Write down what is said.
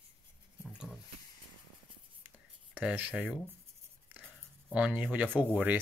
Nem tudod. Teljesen jó. Annyi, hogy a fogó.